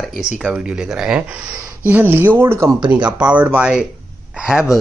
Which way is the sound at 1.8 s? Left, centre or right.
Right.